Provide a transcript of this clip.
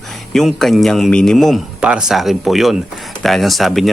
Yung kanyang minimum para sa akin po yon. Dahil ang sabi niya